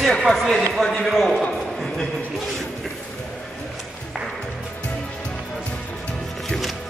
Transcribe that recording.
Всех последних Владимир Олтон. Спасибо.